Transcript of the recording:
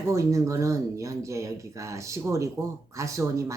하고 있는 거는 현재 여기가 시골이고 과수원이.